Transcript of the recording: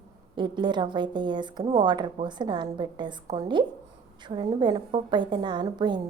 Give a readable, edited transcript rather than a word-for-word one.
ఇడ్లీ రవ్వ అయితే వేసుకుని వాటర్ పోసి నానబెట్టేసుకోండి. చూడండి, మినపప్పు అయితే నానిపోయింది.